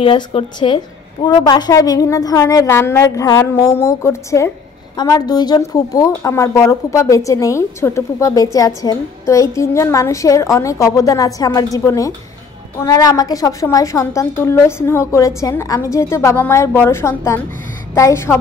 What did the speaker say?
বিরাজ করছে। পুরো বাসায় বিভিন্ন ধরনের রান্নার ঘ্রাণ মৌ মৌ করছে। আমার দুইজন ফুপু, আমার বড় ফুপা বেঁচে নেই, ছোট ফুপা বেঁচে আছেন। তো এই তিনজন মানুষের অনেক অবদান আছে আমার জীবনে। ওনারা আমাকে সবসময় সন্তান তুল্য স্নেহ করেছেন। আমি যেহেতু বাবা মায়ের বড় সন্তান, তাই সব।